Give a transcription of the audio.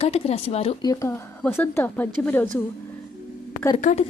కర్కాటక రాశి వారు ఈ యొక్క వసంత పంచమి రోజు కర్కాటక